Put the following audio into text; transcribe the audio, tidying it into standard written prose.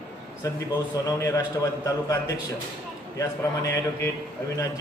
संदीप भाऊ सोनवणे, राष्ट्रवादी तालुका अध्यक्ष, याचप्रमाणे ॲडव्होकेट अविनाशजी.